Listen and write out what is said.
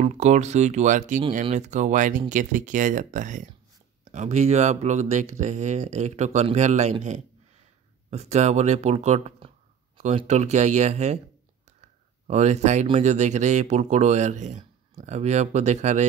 Pull cord switch working and इसका wiring कैसे किया जाता है। अभी जो आप लोग देख रहे हैं एक तो कन्वेयर लाइन है, उसका ऊपर ये पुल कॉर्ड को इंस्टॉल किया गया है और इस साइड में जो देख रहे हैं ये pull cord wire है। अभी आपको दिखा रहे।